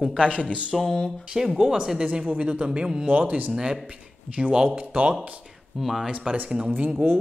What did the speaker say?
Com caixa de som. Chegou a ser desenvolvido também o Moto Snap de walkie-talkie, mas parece que não vingou.